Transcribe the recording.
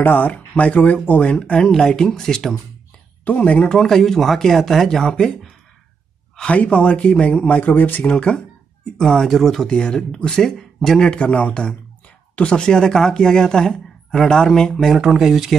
Radar, microwave oven and lighting system. तो magnetron का use वहाँ किया जाता है जहाँ पे हाई पावर की माइक्रोवेव सिग्नल का ज़रूरत होती है, उसे जनरेट करना होता है। तो सबसे ज़्यादा कहाँ किया जाता है? रडार में मैग्नेट्रॉन का यूज किया।